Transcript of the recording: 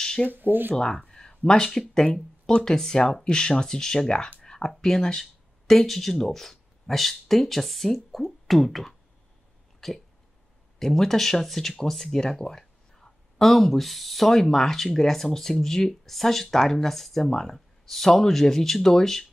Chegou lá, mas que tem potencial e chance de chegar. Apenas tente de novo, mas tente assim com tudo. Ok? Tem muita chance de conseguir agora. Ambos, Sol e Marte, ingressam no signo de Sagitário nessa semana. Sol no dia 22,